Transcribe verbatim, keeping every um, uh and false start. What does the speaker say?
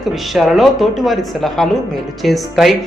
విషయాలలో తోటివారి సలహాలు మేలు చేస్తాయి.